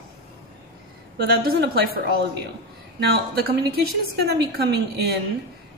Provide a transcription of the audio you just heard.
But that doesn't apply for all of you. Now, the communication is going to be coming in.